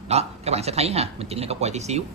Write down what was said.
Đó, các bạn sẽ thấy ha, mình chỉnh lại góc quay tí xíu.